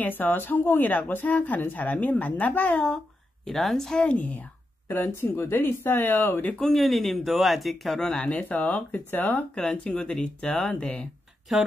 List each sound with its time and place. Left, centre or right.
0.0 s speech: left
3.4 s speech: centre; by 6.5 s left
6.6 s speech: centre
11.5 s speech: centre